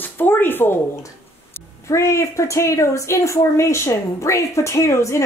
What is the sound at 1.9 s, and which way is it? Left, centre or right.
Speech, left.